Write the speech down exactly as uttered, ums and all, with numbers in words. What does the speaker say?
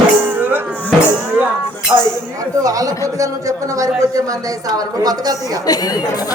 అటు వాళ్ళ కొద్దిగా నువ్వు చెప్పిన వరకు వచ్చే మంది అయి సావాలి, నువ్వు బతకద్దు ఇక.